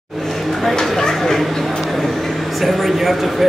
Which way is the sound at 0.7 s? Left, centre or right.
Centre.